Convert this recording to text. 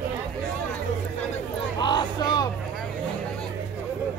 Awesome!